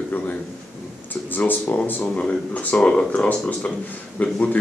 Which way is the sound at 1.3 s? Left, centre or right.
Left.